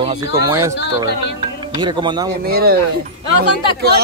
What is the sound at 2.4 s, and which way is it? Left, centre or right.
Speech, right.